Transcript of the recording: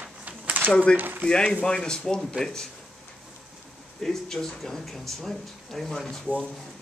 So the A minus 1 bit is just going to cancel out. A minus 1.